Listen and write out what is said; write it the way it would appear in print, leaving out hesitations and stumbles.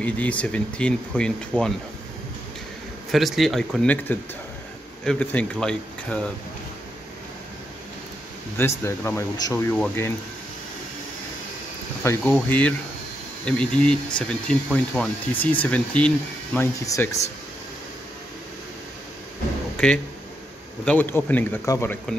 MED 17.1. Firstly, I connected everything like this diagram. I will show you again. If I go here, MED 17.1, TC 1796. Okay, without opening the cover, I connect.